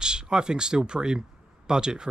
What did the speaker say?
I think still pretty budget for